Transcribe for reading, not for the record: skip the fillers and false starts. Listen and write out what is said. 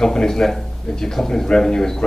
If your company's revenue is